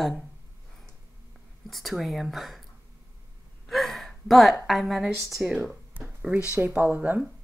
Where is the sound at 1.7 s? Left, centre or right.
Centre.